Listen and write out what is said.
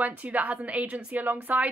Went to that has an agency alongside.